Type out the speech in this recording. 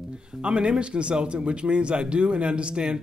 I'm an image consultant, which means I do and understand